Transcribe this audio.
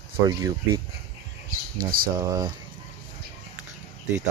For UPIC. Nasa